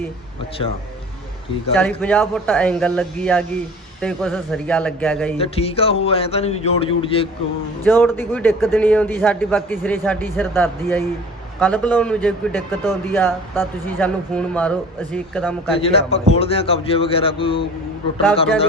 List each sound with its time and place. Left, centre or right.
1.7 s a man's voice: centre
5.4 s a man's voice: centre
7.9 s a man's voice: centre
15.8 s a man's voice: centre